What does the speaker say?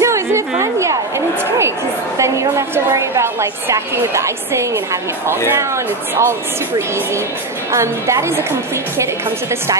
Know, isn't it fun? Yeah, and it's great because then you don't have to worry about like stacking with the icing and having it fall down. It's all super easy. That is a complete kit. It comes with a style.